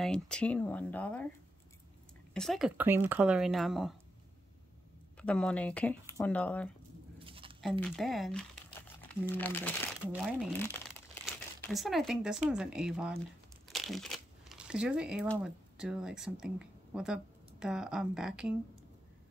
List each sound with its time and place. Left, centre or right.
0.0 s speech: centre
2.3 s speech: centre
5.1 s speech: centre
7.2 s a sound: centre
7.8 s speech: centre
11.7 s speech: centre